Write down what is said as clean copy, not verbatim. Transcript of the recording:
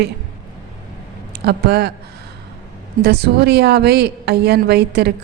அப்போ இந்த சூர்யாவை ஐயன் வைத்திருக்க.